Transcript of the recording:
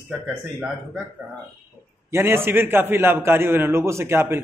इसका कैसे इलाज होगा, कहाँ। यानी ये शिविर काफ़ी लाभकारी होगा। लोगों से क्या अपील?